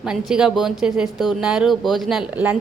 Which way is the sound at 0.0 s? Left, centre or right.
Centre.